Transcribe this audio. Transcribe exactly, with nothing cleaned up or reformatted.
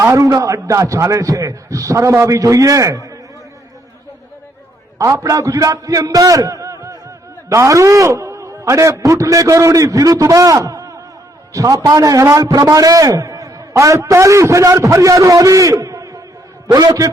દારૂના અડ્ડા ચાલે છે. શરમ આવી જોઈએ. આપણા ગુજરાતની અંદર દારૂ અને બુટલેગરોની વિરુદ્ધમાં છાપાના અહેવાલ પ્રમાણે અડતાલીસ હજાર ફરિયાદો આવી. બોલો કે.